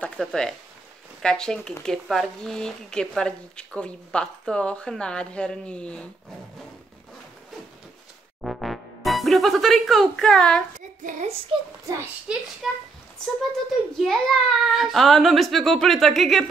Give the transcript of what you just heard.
Tak toto je kačenky gepardík, gepardíčkový batoh, nádherný. Kdo pa to tady kouká? To je Tereske taštička, co pa to tu děláš? Ano, my jsme koupili taky.